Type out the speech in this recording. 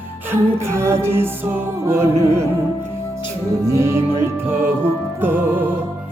한 가지 소원은 주님을 더욱더.